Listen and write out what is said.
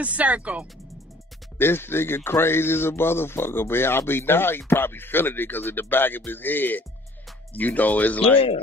Circle. This nigga crazy as a motherfucker, man. I mean, now he probably feeling it because in the back of his head, you know, it's like,